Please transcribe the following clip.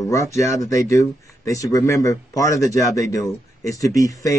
Rough job that they do, they should remember part of the job they do is to be fair.